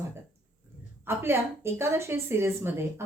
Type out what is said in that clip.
स्वागत. आपल्या एकादशी सिरीजमध्ये.